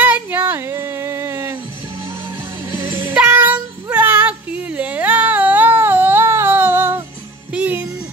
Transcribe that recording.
Pequeña es, tan frágil, oh, sin.